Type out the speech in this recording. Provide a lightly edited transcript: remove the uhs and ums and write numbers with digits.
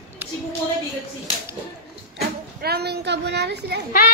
Si Bubu tadi kecil. Ramen carbonara sudah.